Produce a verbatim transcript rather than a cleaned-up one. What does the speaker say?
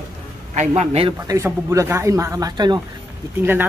Ay ma'am, meron pa tayo isang bubulagain mga kamaster, no? Itingnan natin.